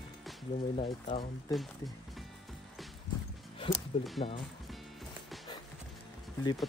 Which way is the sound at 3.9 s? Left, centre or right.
Centre.